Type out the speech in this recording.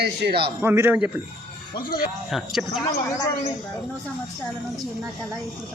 శ్రీరామ్. మీరేమని చెప్పండి. చెప్పండి. ఎన్నో సంవత్సరాల నుంచి ఉన్న కళ ఇప్పుడు.